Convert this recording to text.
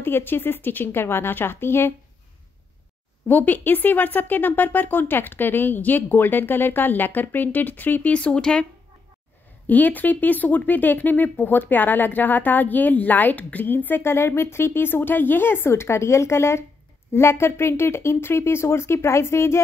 ही अच्छी सी स्टिचिंग करवाना चाहती हैं, वो भी इसी व्हाट्सएप के नंबर पर कांटेक्ट करें। ये गोल्डन कलर का lacquer printed 3 piece suit है। ये 3 पीस सूट भी देखने में बहुत प्यारा लग रहा था। ये लाइट ग्रीन से कलर में 3 पीस सूट है। ये है सूट का real colour. Lacquer printed इन 3 पीस सूट्स की प्राइस रेंज है।